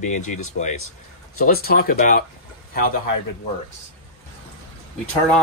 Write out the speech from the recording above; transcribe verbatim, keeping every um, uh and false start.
B and G displays. So let's talk about how the hybrid works. We turn on.